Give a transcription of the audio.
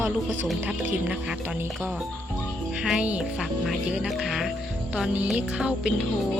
ลูกผสมทับทิมนะคะ ตอนนี้ก็ ให้ฝักมาเยอะนะคะ ตอนนี้เข้าเป็นโท